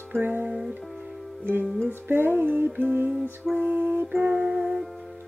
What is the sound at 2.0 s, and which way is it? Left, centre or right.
Music, right.